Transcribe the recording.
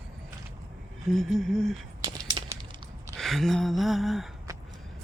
La la.